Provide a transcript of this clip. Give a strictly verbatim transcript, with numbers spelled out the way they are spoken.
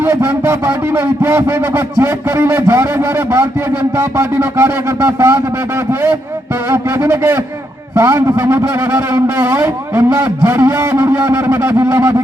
જનતા પાર્ટીનો ઇતિહાસ એક વખત ચેક કરી લે. જ્યારે જ્યારે ભારતીય જનતા પાર્ટીનો કાર્યકર્તા શાંત બેઠો છે, તો એવું કહે છે ને કે શાંત સમુદ્ર વધારે ઊંડો હોય, એમના જડિયા મૂળિયા નર્મદા જિલ્લામાંથી.